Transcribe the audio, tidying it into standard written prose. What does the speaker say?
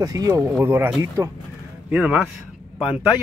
Así o doradito. Miren nomás, pantalla.